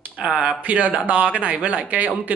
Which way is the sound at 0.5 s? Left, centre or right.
Right.